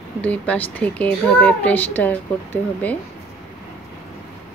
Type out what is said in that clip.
দুই পাশ থেকে এভাবে প্রেস্টার করতে হবে।